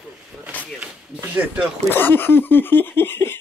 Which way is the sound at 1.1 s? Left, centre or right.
Centre.